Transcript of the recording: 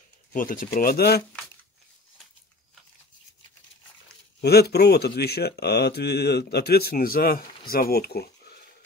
Вот эти провода. Вот этот провод ответственный за заводку.